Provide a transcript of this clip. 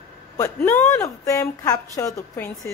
But none of them captured the prince's